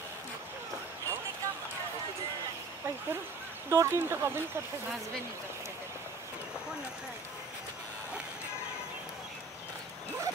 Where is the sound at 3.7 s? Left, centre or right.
Right.